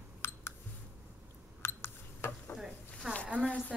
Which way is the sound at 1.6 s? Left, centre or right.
Left.